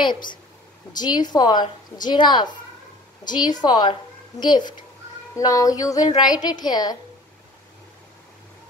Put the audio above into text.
Grapes. G for giraffe. G for gift. Now you will write it here.